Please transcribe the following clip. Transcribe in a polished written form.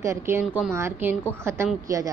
करके, उनको मार के उनको ख़त्म किया जाता।